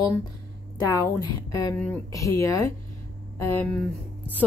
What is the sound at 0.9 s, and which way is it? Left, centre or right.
Speech, centre.